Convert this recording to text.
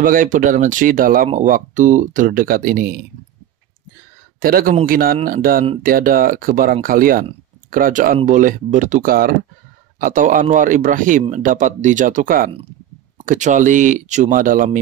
Sebagai Perdana Menteri dalam waktu terdekat ini. Tiada kemungkinan dan tiada kebarangkalian kerajaan boleh bertukar atau Anwar Ibrahim dapat dijatuhkan, kecuali cuma dalam.